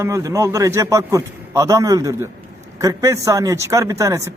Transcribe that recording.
Öldü. Ne oldu? Recep Akkurt. Adam öldürdü. 45 saniye çıkar bir tanesi.